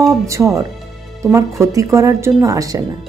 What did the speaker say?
সব ঝড় তোমার ক্ষতি করার জন্য আসে না।